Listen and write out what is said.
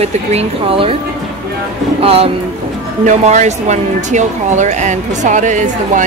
With the green collar. Nomar is the one in the teal collar, and Posada is the one